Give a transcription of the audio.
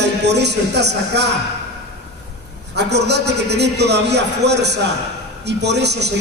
Y por eso estás acá. Acordate que tenés todavía fuerza y por eso seguís.